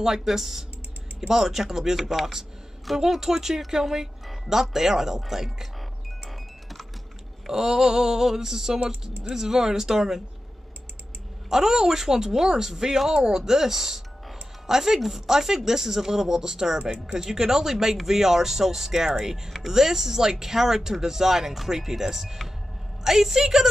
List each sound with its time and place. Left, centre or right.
0.0 s speech: centre
3.0 s speech: centre
7.4 s speech: centre
11.5 s speech: centre
13.1 s speech: right
13.5 s speech: centre